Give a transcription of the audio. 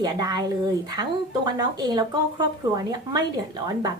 ยดายเลย ทั้งตัวน้องเองแล้วก็ครอบครัวเนี่ยไม่เดือดร้อนแบบ